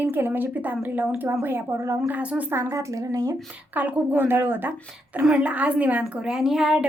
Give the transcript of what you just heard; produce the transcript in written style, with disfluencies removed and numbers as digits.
केलं, म्हणजे पितांबरी लावून किंवा भैया पावडर लावून घासून स्नान घातलेलं नाही आहे. काल खूप गोंधळ होता, तर म्हटलं आज निवांत करूया. आणि ह्या.